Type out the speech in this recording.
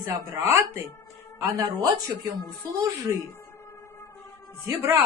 Забрати, а народ, щоб йому служив. Зібрав.